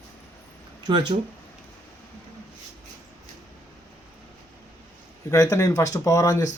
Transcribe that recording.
చూడొచ్చు. ఇక్కడైతే నేను first power on చేస్తాను.